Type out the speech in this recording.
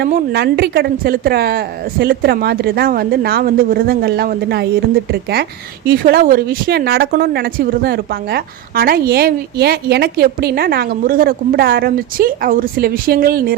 தினமும் நன்றி கடன் செலுத்துகிற மாதிரி தான் வந்து நான் வந்து விரதங்கள்லாம் வந்து நான் இருந்துகிட்ருக்கேன். யூஸ்வலாக ஒரு விஷயம் நடக்கணும்னு நினச்சி விரதம் இருப்பாங்க. ஆனால் ஏன் எனக்கு எப்படின்னா, நாங்கள் முருகரை கும்பிட ஆரம்பித்து ஒரு சில விஷயங்கள்.